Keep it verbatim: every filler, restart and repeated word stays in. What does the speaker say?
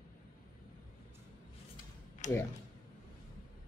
Yeah.